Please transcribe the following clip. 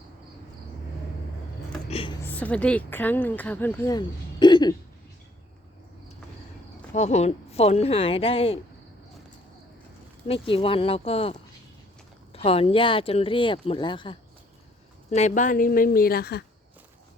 สวัสดีอีกครั้งหนึ่งค่ะเพื่อนๆ พอฝนหายได้ ไม่กี่วันเราก็ ถอนหญ้าจนเรียบหมดแล้วค่ะ ในบ้านนี้ไม่มีแล้วค่ะ